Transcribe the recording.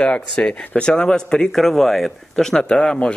Реакции. То есть она вас прикрывает. Тошнота может.